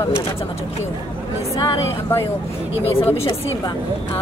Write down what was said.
Mnapata matokeo ni sare ambayo imesababisha Simba.